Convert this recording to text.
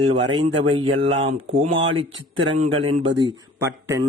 வரைந்தவை எல்லாம் கோமாளிச் சித்திரங்கள் என்பது பட்டன்.